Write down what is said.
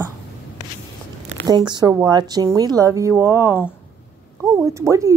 Thanks for watching. We love you all. Oh, what do you